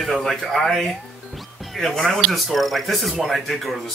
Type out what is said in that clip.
Though, like when I went to the store, like this is one I did go to the